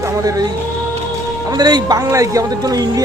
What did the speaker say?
আমাদের এই বাংলায় কি আমাদের জন্য ইন্ডিয়া।